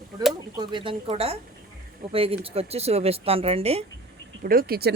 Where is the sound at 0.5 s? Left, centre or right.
Centre.